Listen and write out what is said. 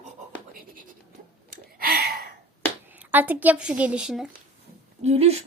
Artık yap şu gelişini. Gülüş.